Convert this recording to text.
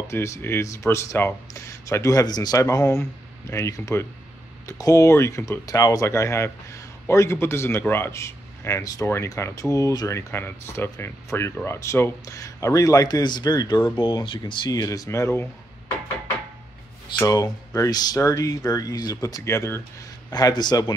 This is versatile. So I do have this inside my home, and you can put the core, you can put towels like I have, or you can put this in the garage and store any kind of tools or any kind of stuff in for your garage. So I really like this. It's very durable. As you can see, it is metal. So very sturdy, very easy to put together. I had this up when